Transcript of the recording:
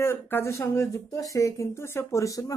কাজের সঙ্গে যুক্ত সে কিন্তু সে পরিশ্রমী।